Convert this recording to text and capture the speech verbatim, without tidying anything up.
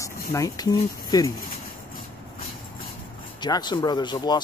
nineteen fifty. Jackson Brothers of Los